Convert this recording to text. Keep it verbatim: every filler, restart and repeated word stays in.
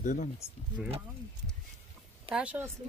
दे ना। تعال شو.